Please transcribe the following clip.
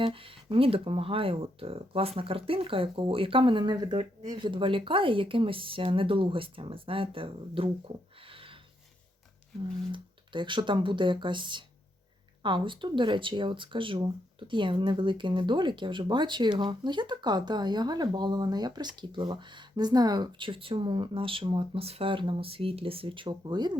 Мені допомагає от класна картинка, яка мене не відволікає якимись недолугостями, знаєте, друку. Тобто, якщо там буде якась. А, ось тут, до речі, я от скажу. Тут є невеликий недолік, я вже бачу його. Ну, я така, та, я Галя Балувана, я прискіплива. Не знаю, чи в цьому нашому атмосферному світлі свічок видно.